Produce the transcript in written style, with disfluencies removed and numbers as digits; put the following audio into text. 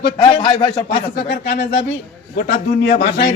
হ্যাঁ, ভাই, ভাই, সব ঠিক আছে, পাঁচু কাকার কানে যাবি, গোটা দুনিয়া ভাষায়।